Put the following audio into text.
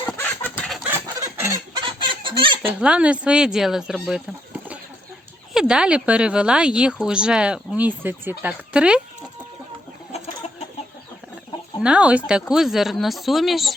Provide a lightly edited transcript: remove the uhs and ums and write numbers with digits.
Бачите, головне своє діло зробити. І далі перевела їх уже місяці так 3 на ось таку зерносуміш.